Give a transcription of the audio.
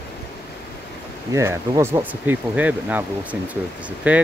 Yeah, there was lots of people here, but now they all seem to have disappeared.